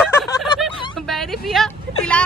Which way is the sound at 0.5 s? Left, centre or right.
Centre.